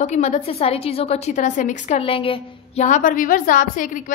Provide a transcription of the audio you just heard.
की मदद से सारी चीज़ों को अच्छी तरह से मिक्स कर लेंगे। यहाँ पर व्यूअर्स आपसे एक रिक्वेस्ट।